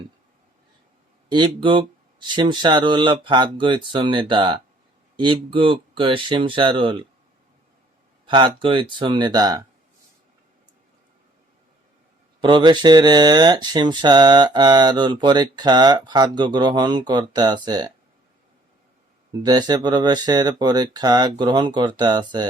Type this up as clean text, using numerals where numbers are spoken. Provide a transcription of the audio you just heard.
입국 심사를 받고 있습니다. 입국 심사를 받고 있습니다. প্রবেশের 심사를 পরীক্ষা 받고 গ্রহণ করতে আছে। দেশে প্রবেশের পরীক্ষা গ্রহণ করতে আছে।